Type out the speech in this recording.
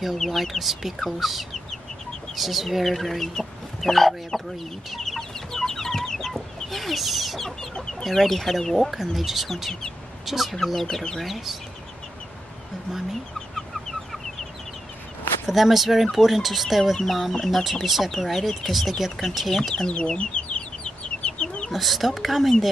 Pure white with speckles. This is very, very, very rare breed. Yes. They already had a walk and they just want to just have a little bit of rest with mommy. For them it's very important to stay with mom and not to be separated because they get content and warm. Now stop coming there.